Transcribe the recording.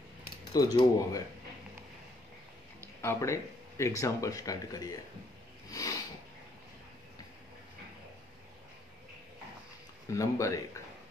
તો જુઓ, હવે આપણે એક્ઝામ્પલ સ્ટાર્ટ કરીએ. નંબર 1.